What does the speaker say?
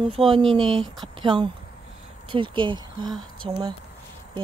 소원이네 가평 들깨. 아, 정말.